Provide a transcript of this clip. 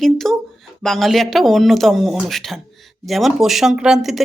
কিন্তু বাঙালি একটা অন্যতম অনুষ্ঠান। যেমন পৌষ সংক্রান্তিতে।